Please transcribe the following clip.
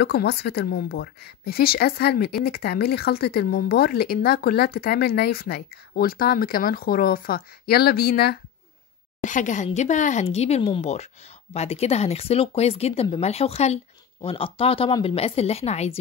لكم وصفة الممبار. مفيش أسهل من انك تعملي خلطة الممبار لأنها كلها بتتعمل ني في ني، والطعم كمان خرافة. يلا بينا. حاجة هنجيبها، هنجيب الممبار وبعد كده هنغسله كويس جدا بملح وخل، ونقطعه طبعا بالمقاس اللي إحنا عايزينه.